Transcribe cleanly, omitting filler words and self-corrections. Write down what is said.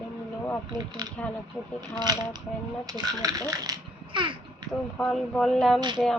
জমলো, আপনি কি খান, আপনি কি খাওয়া দাওয়া করেন না ঠিক মতো? তো বললাম যে।